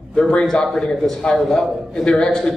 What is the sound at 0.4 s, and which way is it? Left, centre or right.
A man's voice, centre.